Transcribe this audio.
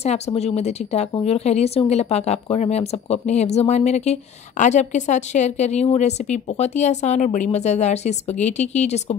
आपसे मुझे उम्मीद है ठीक ठाक होंगे और खैरियत से होंगे। अल्लाह पाक आपको और हमें हम सबको अपने हिफ्ज़ अमान में रखे। आज आपके साथ शेयर कर रही हूँ रेसिपी बहुत ही आसान और बड़ी मज़ेदार सी स्पगेटी की, जिसको।